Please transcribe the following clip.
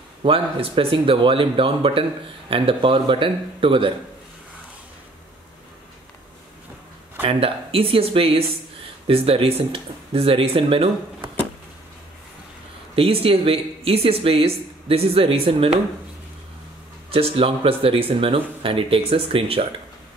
One is pressing the volume down button and the power button together. And the easiest way is, this is the recent menu. The easiest way is, this is the recent menu. Just long press the recent menu and it takes a screenshot.